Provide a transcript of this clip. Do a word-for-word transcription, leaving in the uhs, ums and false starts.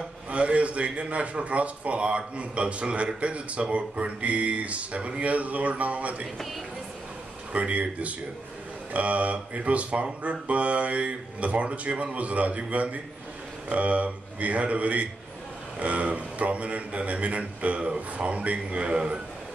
Uh, is the Indian National Trust for Art and Cultural Heritage. It's about twenty-seven years old now, I think. twenty-eight this year. Uh, it was founded by, the founder chairman was Rajiv Gandhi. Uh, we had a very uh, prominent and eminent uh, founding uh,